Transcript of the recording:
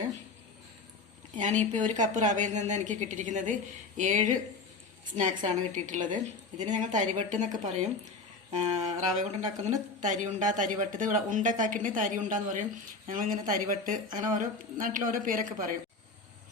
ഞാനിപ്പോൾ ഒരു കപ്പ് റവയിൽ നിന്ന് എനിക്ക് കിട്ടിയിരിക്കുന്നത് 7 സ്നാക്സാണ് കിട്ടിയിട്ടുള്ളത്. ഇതിന് ഞങ്ങൾ തരിവട്ട് എന്നൊക്കെ പറയും. റവ കൊണ്ടുണ്ടാക്കുന്നത് തരിയുണ്ട, തരിവട്ട്. ഇത് ഉണ്ടൊക്കെ ആക്കിയിട്ടുണ്ടെങ്കിൽ തരിയുണ്ടെന്ന് പറയും. ഞങ്ങളിങ്ങനെ തരിവട്ട്, അങ്ങനെ ഓരോ നാട്ടിലോരോ പേരൊക്കെ പറയും.